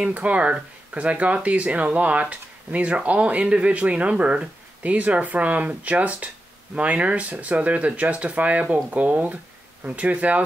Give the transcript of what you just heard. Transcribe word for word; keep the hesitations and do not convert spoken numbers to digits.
Card, because I got these in a lot, and these are all individually numbered. These are from Just Miners, so they're the Justifiable Gold from two thousand.